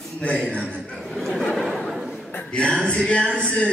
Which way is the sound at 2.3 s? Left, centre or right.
Left.